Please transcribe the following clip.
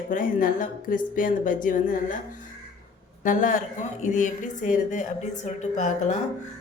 அப்புறம் இது நல்லா கிறிஸ்பியாக அந்த பஜ்ஜி வந்து நல்லா நல்லா இருக்கும். இது எப்படி செய்கிறது அப்படின்னு சொல்லிட்டு பார்க்கலாம்.